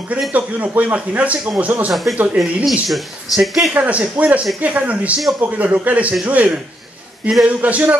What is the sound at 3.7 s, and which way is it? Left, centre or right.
A man's voice, centre.